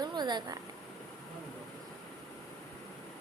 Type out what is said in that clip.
দেখায়।